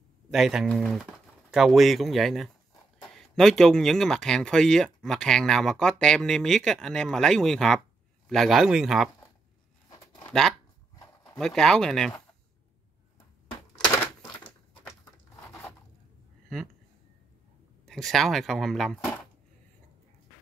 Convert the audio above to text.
Đây thằng Kawi cũng vậy nữa. Nói chung những cái mặt hàng phi á, mặt hàng nào mà có tem niêm yết á, anh em mà lấy nguyên hộp là gửi nguyên hộp. Đắt mới cáo nha anh em. Tháng 6 2025.